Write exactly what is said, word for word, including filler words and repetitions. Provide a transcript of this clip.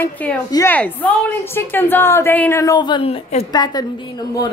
Thank you. Yes. Rolling chickens all day in an oven is better than being a mother.